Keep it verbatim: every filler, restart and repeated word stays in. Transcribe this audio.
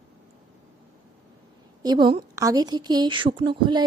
এবং আগে থেকে শুকনো খোলায়।